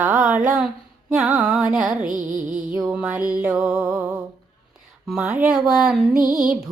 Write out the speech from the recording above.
താളം ഞാനറിയുമല്ലോ. മഴ വന്നീ.